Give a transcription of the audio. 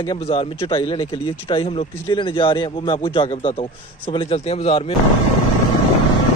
बाजार में चटाई लेने के लिए। चटाई हम लोग किस लिए लेने जा रहे हैं वो मैं आपको जाकर बताता हूँ। सबसे पहले चलते हैं बाजार में।